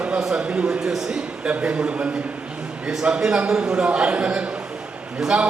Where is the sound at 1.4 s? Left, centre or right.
Right.